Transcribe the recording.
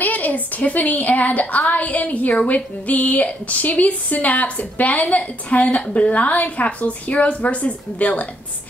It is Tiffany and I am here with the Chibi Snaps Ben 10 Blind Capsules Heroes vs. Villains.